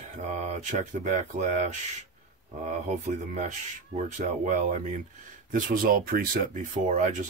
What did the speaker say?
Check the backlash. Hopefully the mesh works out well. I mean, this was all preset before. I just